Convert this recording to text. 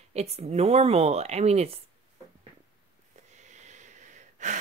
It's normal. I mean, it's...